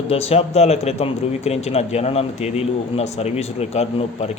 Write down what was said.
దశాబ్దాల క్రితం ధృవీకరించిన జనన తేదీలు ఉన్న సర్వీసు రికార్డును.